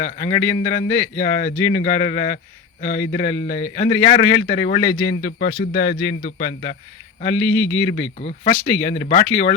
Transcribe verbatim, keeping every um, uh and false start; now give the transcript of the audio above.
ಅಂಗಡಿ ಅಂದ್ರೆ ಅಂದ್ರೆ ಜೇನುಗಾರರ ಇದರಲ್ಲಿ, ಅಂದರೆ ಯಾರು ಹೇಳ್ತಾರೆ ಒಳ್ಳೆ ಜೇನುತುಪ್ಪ, ಶುದ್ಧ ಜೇನುತುಪ್ಪ ಅಂತ, ಅಲ್ಲಿ ಹೀಗೆ ಇರಬೇಕು ಫಸ್ಟಿಗೆ. ಅಂದರೆ ಬಾಟ್ಲಿ ಒಳ.